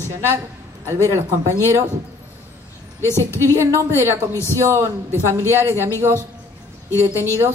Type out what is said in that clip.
Al ver a los compañeros, les escribí en nombre de la Comisión de Familiares de Amigos y Detenidos.